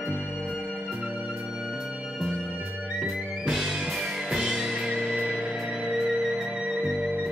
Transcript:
(no speech)